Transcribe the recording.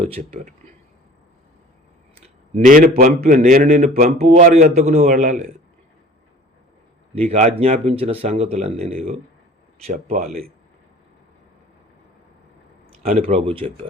చెప్పారు. నేను నిన్ను పంపువారి యొద్దకు నువ్వు వెళ్ళాలి, నీకు ఆజ్ఞాపించిన సంగతులన్నీ నీవు చెప్పాలి అని ప్రభు చెప్పారు.